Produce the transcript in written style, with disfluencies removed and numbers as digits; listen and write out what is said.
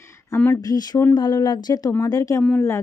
আমার ভীষণ ভালো লাগছে, তোমাদের কেমন লাগছে?